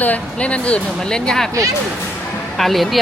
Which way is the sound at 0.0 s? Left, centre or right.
Left.